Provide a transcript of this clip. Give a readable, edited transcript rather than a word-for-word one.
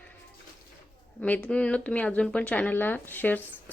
मैत्रिणींनो, तुम्ही अजून पण चॅनलला शेअर.